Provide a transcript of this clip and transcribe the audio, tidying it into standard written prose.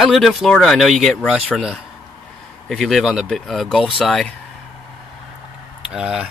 I lived in Florida. I know you get rust from the, if you live on the Gulf side.